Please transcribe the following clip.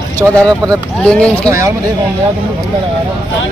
14,000 पर लेंगे इसके।